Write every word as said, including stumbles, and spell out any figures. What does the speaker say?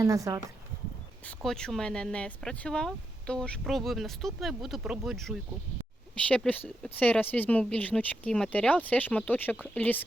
Назад. Скотч у мене не спрацював, тож пробую наступне, буду пробувати жуйку. Ще плюс цей раз візьму більш гнучкий матеріал, це шматочок ліски.